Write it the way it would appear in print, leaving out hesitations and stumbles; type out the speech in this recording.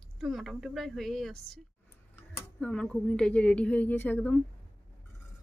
তো মোটামুটি প্রায় হয়েই আসছে। তো আমার ঘুগনিটা এই যে রেডি হয়ে গিয়েছে একদম।